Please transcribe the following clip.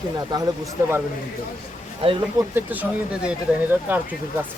কিনা, তাহলে বুঝতে পারবেন কিন্তু। আর এগুলো প্রত্যেকটার সঙ্গে কিন্তু এটা দেখেন, এটা কারচুপির কাজ।